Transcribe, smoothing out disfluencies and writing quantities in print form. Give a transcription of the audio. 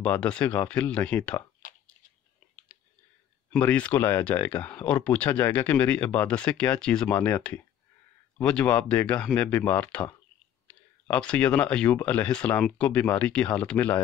इबादत से गाफिल नहीं था। मरीज़ को लाया जाएगा और पूछा जाएगा कि मेरी इबादत से क्या चीज़ मानिया थी। वो जवाब देगा, मैं बीमार था। अब सैयदना अय्यूब अलैहिस्सलाम को बीमारी की हालत में लाया।